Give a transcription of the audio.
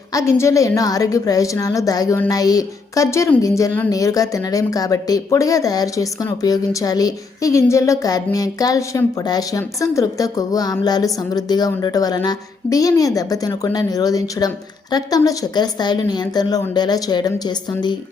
ఆ గింజల్లో ఎన్నో ఆరోగ్య ప్రయోజనాలు దాగి ఉన్నాయి. ఖర్జూరం గింజలను నేరుగా తినలేము కాబట్టి పొడిగా తయారు చేసుకుని ఉపయోగించాలి. ఈ గింజల్లో cadmium, calcium, potassium, అసంతృప్త కొవ్వు ఆమ్లాలు సమృద్ధిగా ఉండటం వలన DNA దెబ్బతినకుండా నిరోధించడం, రక్తంలో చక్కెర స్థాయిలు నియంత్రణలో ఉండేలా చేయడం చేస్తుంది.